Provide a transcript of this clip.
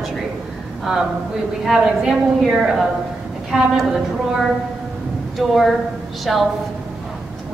Century. We have an example here of a cabinet with a drawer, door, shelf.